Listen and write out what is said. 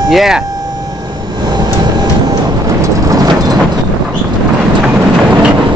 Yeah.